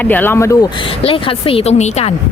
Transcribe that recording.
เดี๋ยวเรามาดูเลขคัสซีตรงนี้กัน